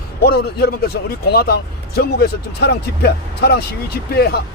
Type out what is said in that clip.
오늘 여러분께서 우리 공화당 전국에서 지금 차량 집회, 차량 시위 집회.